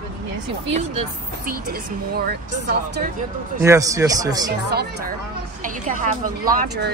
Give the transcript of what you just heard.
You feel the seat is more softer. Yes. Softer, and you can have a larger.